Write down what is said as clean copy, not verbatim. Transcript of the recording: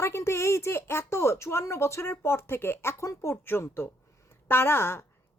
কিন্তু এই যে এত 54 বছরের পর থেকে এখন পর্যন্ত তারা